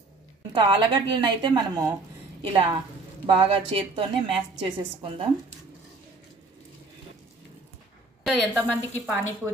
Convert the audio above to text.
ఇంకా ఆలుగడ్డలను అయితే మనము ఇలా బాగా చేత్తోనే మ్యాష్ చేసేసుకుందాం. ఎంతమందికి పానీపూరి